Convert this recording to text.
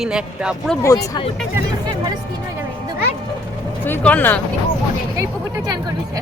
একটা পুরো বোঝাই। তুই কর না। এই পুকুরটা চান করবি।